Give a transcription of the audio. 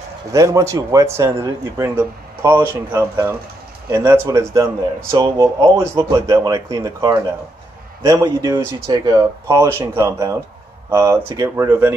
Then once you've wet sanded it, you bring the polishing compound, and that's what it's done there. So it will always look like that when I clean the car now. Then what you do is you take a polishing compound to get rid of any